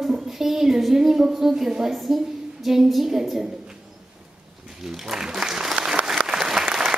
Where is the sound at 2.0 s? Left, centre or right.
Centre.